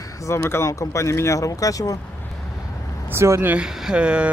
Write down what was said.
З вами канал компанії Мініагро Мукачево. Сьогодні